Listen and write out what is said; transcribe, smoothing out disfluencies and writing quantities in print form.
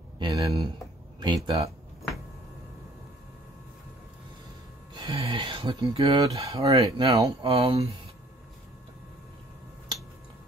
And then paint that. Okay, looking good. All right, now,